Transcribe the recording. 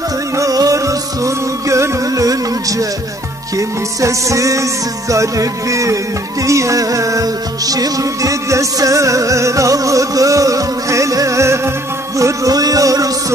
Atıyorsun gönlünce kimsesiz garibim diye. Şimdi de sen aldın ele vuruyorsun.